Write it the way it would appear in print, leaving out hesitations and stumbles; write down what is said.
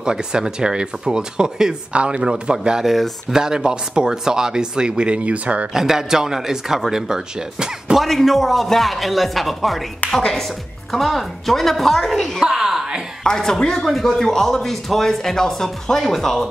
Like a cemetery for pool toys. I don't even know what the fuck that is. That involves sports, so obviously we didn't use her. And that donut is covered in bird shit. But ignore all that and let's have a party. Okay, so come on, join the party. Hi. All right, so we are going to go through all of these toys and also play with all of